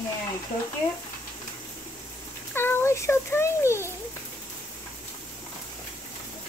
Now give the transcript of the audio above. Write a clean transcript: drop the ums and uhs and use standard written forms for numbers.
And cook it. Oh, it's so tiny.